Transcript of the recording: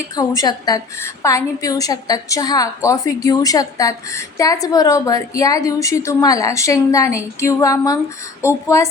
खाऊ शकतात, पाणी पिऊ शकतात, चहा कॉफी घेऊ शकतात. त्याचबरोबर या दिवशी तुम्हाला शेंगदाणे किंवा मग उपवास.